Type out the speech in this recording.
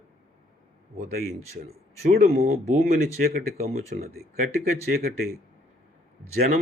ఉదయించెను. చూడుము, భూమిని చీకటి కమ్ముచున్నది, కటిక చీకటి. జనం.